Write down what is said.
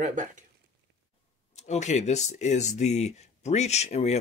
Right back. Okay, this is the breech, and we have